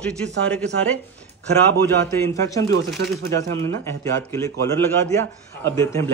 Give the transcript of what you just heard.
Stitches सारे के सारे खराब हो जाते हैं, इन्फेक्शन भी हो सकता है, तो इस वजह से हमने ना एहतियात के लिए कॉलर लगा दिया। अब देते हैं।